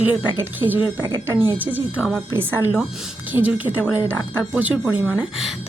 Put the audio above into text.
খেজুরের প্যাকেটটা নিয়েছি, যেহেতু আমার প্রেশার লো, খেজুর খেতে বলে ডাক্তার প্রচুর পরিমাণে। তো।